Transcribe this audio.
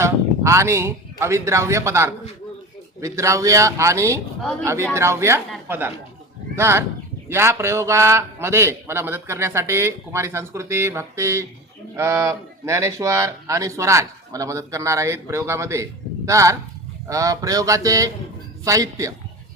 आणि अविद्राव्य पदार्थ, विद्राव्य आणि अविद्राव्य पदार्थ. तर या प्रयोगामध्ये मला मदत करण्यासाठी कुमारी संस्कृती, भक्ती, ज्ञानेश्वर आणि स्वराज मला मदत करणार आहेत प्रयोगामध्ये. तर प्रयोगाचे साहित्य.